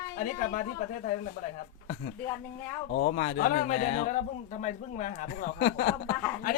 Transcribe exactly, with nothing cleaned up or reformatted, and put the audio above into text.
อันนี้กลับมาที่ประเทศไทยตั้งแต่เมื่อไหร่ครับ เดือนหนึ่งแล้ว อ๋อมาเดือนหนึ่ง อ๋อแล้วทำไมเดือนห แล้ว นึงแล้วเพิ่งทำไมเพิ่งมาหาพวกเราครับผม บ้าน อันนี้